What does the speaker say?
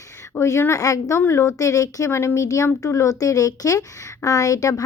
ওই জন্য একদম লোতে রেখে, মানে মিডিয়াম টু লোতে রেখে এটা।